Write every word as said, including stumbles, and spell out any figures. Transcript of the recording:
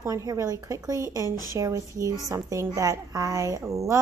On here really quickly and share with you something that I love.